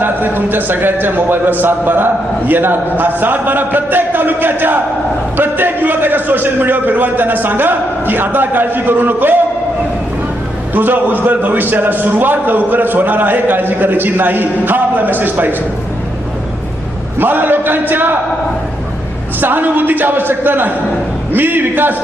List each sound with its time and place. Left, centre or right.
0.0 s a man's voice: right
10.8 s a man's voice: right
17.2 s a man's voice: right
19.4 s a man's voice: right